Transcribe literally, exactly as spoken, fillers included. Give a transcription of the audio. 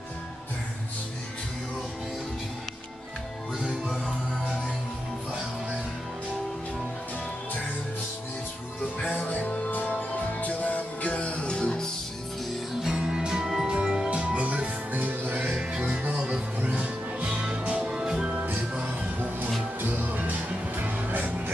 Dance me to your beauty with a burning violin. Dance me through the panic till I'm gathered safely in. Lift me like an olive branch, be my homeward dove, and